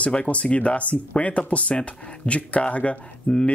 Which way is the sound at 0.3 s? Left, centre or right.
Left.